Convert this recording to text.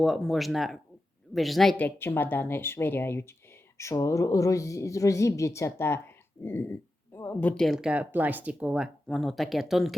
Можна, ви ж знаєте, як чемодани швиряють, що розіб'ється та бутилка пластикова, воно таке тонке.